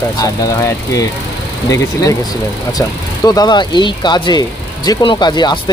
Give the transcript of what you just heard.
আর দাদা ভাই আজকে দেখেছিলেন। আচ্ছা, তো দাদা এই কাজে, যে কোনো কাজে আসতে